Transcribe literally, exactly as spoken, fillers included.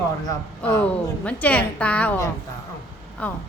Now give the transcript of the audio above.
ออกนะครับ โอ้มันแจ้งตาออก แจ้งตาเอ้า อ้าว